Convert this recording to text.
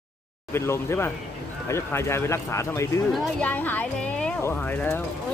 เป็นลมใช่ป่ะเขาจะพายายไปรักษาทำไมดื้อ ยายหายแล้ว เขาหายแล้ว